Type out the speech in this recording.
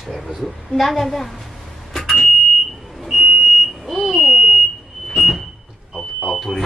Ai văzut? Da, da, da. Autorii.